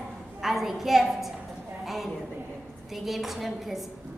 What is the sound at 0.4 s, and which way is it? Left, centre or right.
Speech, centre.